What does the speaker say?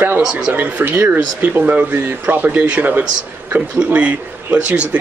Fallacies. I mean, for years, people know the propagation of its completely, let's use it the